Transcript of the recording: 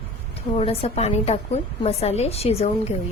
थोडंसं पाणी टाकून मसाले शिजवून घेऊया.